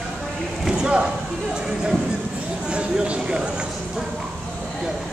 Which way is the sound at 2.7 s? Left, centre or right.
Right.